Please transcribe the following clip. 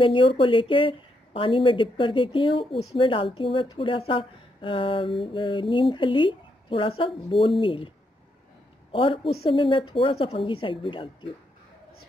Manure को लेके पानी में डिप कर देती हूँ, उसमें डालती हूँ मैं थोड़ा सा नीम खली, थोड़ा सा बोन मील, और उस समय मैं थोड़ा सा फंगीसाइड भी डालती हूँ।